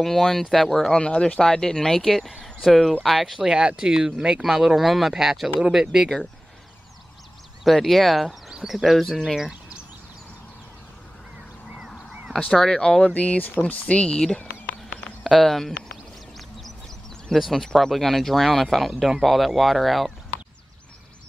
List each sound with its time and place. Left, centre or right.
0.0 s speech: centre
0.9 s speech: left
1.4 s speech: centre
3.4 s speech: right
4.4 s speech: centre
7.8 s speech: centre
8.3 s speech: centre
11.7 s a sound: centre
12.4 s speech: centre
13.0 s speech: left
15.2 s speech: centre
15.9 s a sound: centre
17.3 s speech: centre